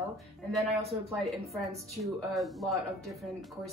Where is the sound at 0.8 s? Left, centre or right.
Centre.